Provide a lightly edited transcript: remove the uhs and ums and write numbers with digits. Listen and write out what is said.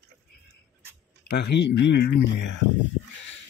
Paris, ville lumière.